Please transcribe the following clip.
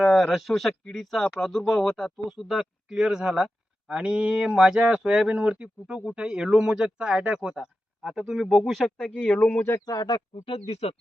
रसशोषक किडीचा प्रादुर्भाव होता तो सुद्धा क्लिअर झाला. आणि माझ्या सोयाबीनवरती कुठं कुठे येलो मोजॅकचा अटॅक होता, आता तुम्ही बघू शकता की येलो मोजॅकचा अटॅक कुठंच दिसत.